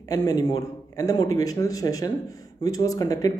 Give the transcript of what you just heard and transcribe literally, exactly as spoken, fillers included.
And many more. And the motivational session which was conducted.